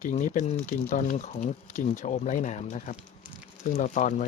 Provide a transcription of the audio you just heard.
กิ่งนี้เป็นกิ่งตอนของกิ่งชะอมไร้หนามนะครับ ซึ่งเราตอนไว้